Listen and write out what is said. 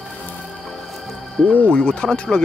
오, 이거 타란툴라.